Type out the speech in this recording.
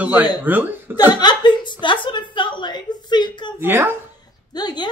Was like, really? I think that's what it felt like. See, yeah? Yeah.